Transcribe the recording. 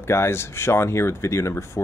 Guys, Sean here with video number